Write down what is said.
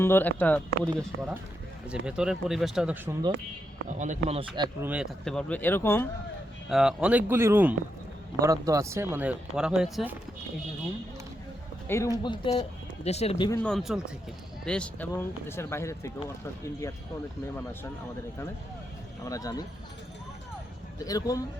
সুন্দর একটা পরিবেশ করা। এই যে ভেতরের পরিবেশটা অনেক সুন্দর, অনেক মানুষ এক রুমে থাকতে পারবে। এরকম অনেকগুলি রুম বরাদ্দ আছে, মানে করা হয়েছে। এই যে রুম, এই রুমগুলিতে দেশের বিভিন্ন অঞ্চল থেকে, দেশ এবং দেশের বাইরে থেকেও, অর্থাৎ ইন্ডিয়া থেকে অনেক মেহমান আসেন আমাদের এখানে, আমরা জানি। তো এরকম।